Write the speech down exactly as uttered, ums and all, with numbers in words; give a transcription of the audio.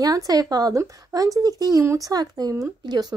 Yan tarafa aldım. Öncelikle yumurta aklarımın biliyorsunuz.